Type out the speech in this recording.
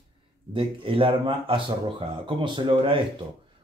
del arma acerrojada. ¿Cómo se logra esto?